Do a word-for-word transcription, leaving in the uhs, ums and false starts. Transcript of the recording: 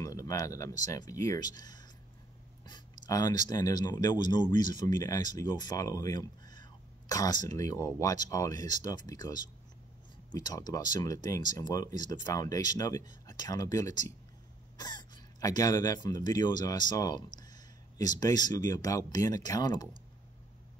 To mine that I've been saying for years. I understand there's no, there was no reason for me to actually go follow him constantly or watch all of his stuff, because we talked about similar things. And what is the foundation of it? Accountability. I gather that from the videos that I saw. It's basically about being accountable.